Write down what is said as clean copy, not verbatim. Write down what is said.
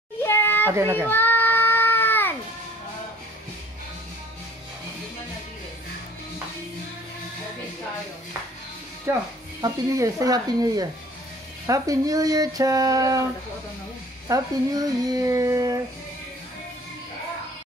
Year, Again, again. Everyone! Cham, Happy New Year. Say Happy New Year. Happy New Year, Cham. Happy New Year.